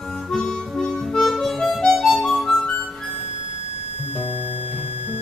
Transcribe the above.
(no speech)